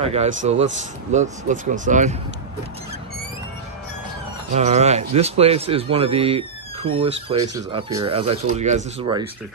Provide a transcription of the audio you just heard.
All right, guys, so let's go inside. All right, this place is one of the coolest places up here. As I told you guys, this is where I used to